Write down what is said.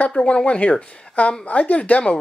Copter 101 here. I did a demo